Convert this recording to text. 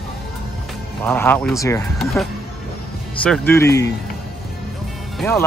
A lot of Hot Wheels here. Surf Duty. You know, a